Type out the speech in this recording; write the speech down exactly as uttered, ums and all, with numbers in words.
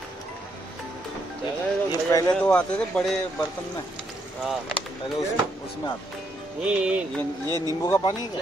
ये पहले तो आते थे बड़े बर्तन में। हाँ। पहले उसमें उसमें आते। ये ये नींबू का पानी है क्या?